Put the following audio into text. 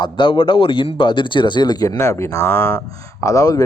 அதை விட ஒரு இன்ப அதிர்ச்சி ரசிகர்களுக்கு என்ன அப்படின்னா, அதாவது.